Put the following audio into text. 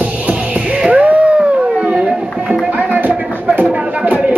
I and I said special.